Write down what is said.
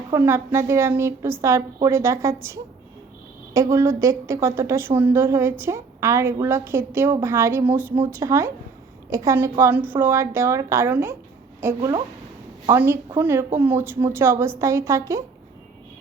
এখন আপনাদের আমি একটু সার্ভ করে দেখাচ্ছি। এগুলো দেখতে কতটা সুন্দর হয়েছে, আর এগুলো খেতেও ভারী মুচমুচে হয়। এখানে কর্নফ্লাওয়ার দেওয়ার কারণে এগুলো অনেকক্ষণ এরকম মুচমুচে অবস্থায় থাকে।